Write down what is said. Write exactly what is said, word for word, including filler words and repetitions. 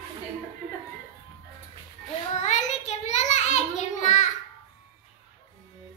Ole kemla la e kemla.